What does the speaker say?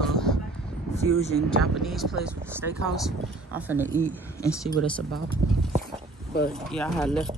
Fusion Japanese place, steakhouse. I'm finna eat and see what it's about. But yeah, I had left.